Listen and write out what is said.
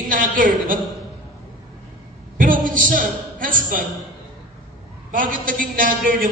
Nagger, di ba? Pero minsan, husband, bakit naging nagger yung